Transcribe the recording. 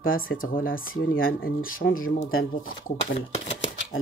Pas cette relation, il y a un changement dans votre couple.